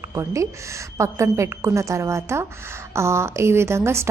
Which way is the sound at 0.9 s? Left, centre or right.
Right.